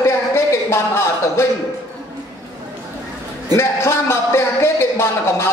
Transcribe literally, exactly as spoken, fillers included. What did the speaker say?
ផ្ទះគេគេបន់អត់ទៅវិញ អ្នកខ្លះមកផ្ទះគេគេបន់ក៏មក។